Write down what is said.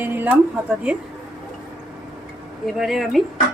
নিলাম হাতা দিয়ে। এবারে আমি